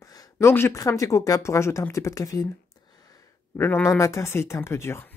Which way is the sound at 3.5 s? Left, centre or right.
Left.